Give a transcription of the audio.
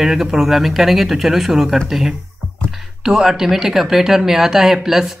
की प्रोग्रामिंग करेंगे। तो चलो शुरू करते हैं। तो अरिथमेटिक ऑपरेटर में आता है प्लस।